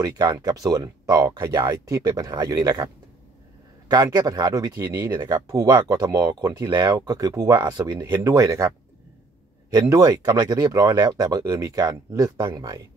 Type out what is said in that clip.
ริการกับส่วนต่อขยายที่เป็นปัญหาอยู่นี่แหละครับ การแก้ปัญหาด้วยวิธีนี้เนี่ยนะครับผู้ว่ากทมคนที่แล้วก็คือผู้ว่าอัศวินเห็นด้วยนะครับ เห็นด้วยกำลังจะเรียบร้อยแล้วแต่บังเอิญมีการเลือกตั้งใหม่